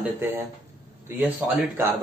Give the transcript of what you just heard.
लेते हैं। तो ये सॉलिड कार्बन।